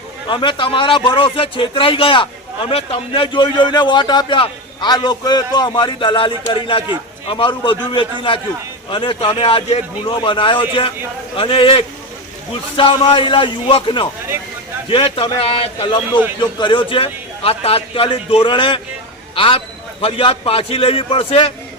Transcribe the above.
અમે તમારા ભરોસે છેતરાઈ ગયા. અમે તમને જોઈ જોઈને વોટ આપ્યા. આ લોકોએ તો અમારી દલાલી કરી નાખી, અમારું બધું વેચી નાખ્યું અને તમે આજે એક ગુનો બનાવ્યો છે અને એક ગુસ્સામાં આવેલા યુવકનો જે તમે આ કલમનો ઉપયોગ કર્યો છે, આ તાત્કાલિક ધોરણે આ ફરિયાદ પાછી લેવી પડશે.